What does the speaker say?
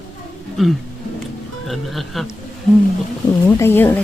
อืม นะครับ โอ้ได้เยอะเลย